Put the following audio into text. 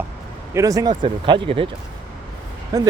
이런 생각들을 가지게 되죠. 근데